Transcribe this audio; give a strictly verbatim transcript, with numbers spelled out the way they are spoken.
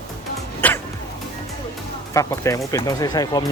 ฟักบักแตงบ่เป็นต้องใช้ใช้ความ